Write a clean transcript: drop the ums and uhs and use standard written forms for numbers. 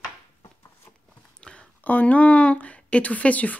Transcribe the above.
Oh non! Étouffé.